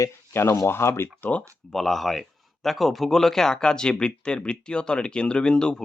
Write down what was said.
কেন মহাবৃত্ত বলা হয়? দেখো, ভূগোলকে আঁকা যে বৃত্তের বৃত্তীয় তলের কেন্দ্রবিন্দু।